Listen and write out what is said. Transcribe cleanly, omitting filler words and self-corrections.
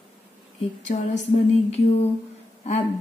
એક ચોરસ બની ગયું. આ.